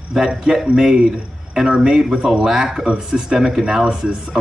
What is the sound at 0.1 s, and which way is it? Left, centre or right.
Speech, centre.